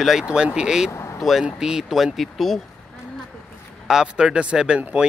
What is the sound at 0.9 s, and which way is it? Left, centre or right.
Vehicle, left.